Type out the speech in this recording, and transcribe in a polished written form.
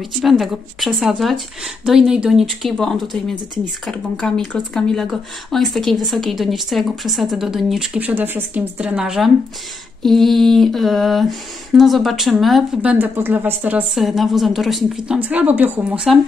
Będę go przesadzać do innej doniczki, bo on tutaj między tymi skarbonkami, klockami Lego, on jest w takiej wysokiej doniczce, ja go przesadzę do doniczki przede wszystkim z drenażem. I no zobaczymy, będę podlewać teraz nawozem do roślin kwitnących albo biohumusem.